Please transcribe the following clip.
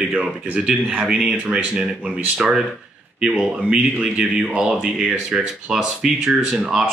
To go because it didn't have any information in it when we started. It will immediately give you all of the AS3X Plus features and options.